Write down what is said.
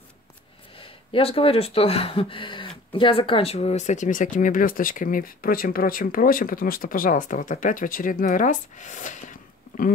Я же говорю, что я заканчиваю с этими всякими блесточками и прочим, прочим, прочим, потому что, пожалуйста, вот опять в очередной раз.